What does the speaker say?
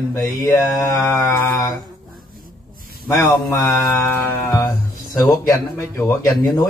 Bị mấy ông sư quốc danh, mấy chùa quốc danh dưới núi.